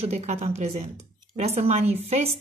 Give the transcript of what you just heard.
Judecata în prezent. Vrea să manifeste.